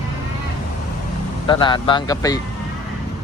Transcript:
ตลาดบางกะปิ